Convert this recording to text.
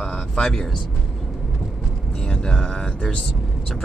5 years. And there's some